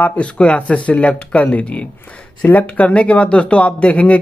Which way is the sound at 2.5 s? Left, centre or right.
Left.